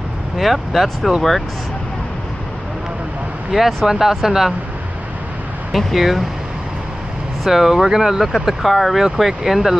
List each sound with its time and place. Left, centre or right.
0.4 s speech: centre
3.5 s speech: centre
5.7 s speech: centre
7.4 s speech: centre
8.6 s speech: centre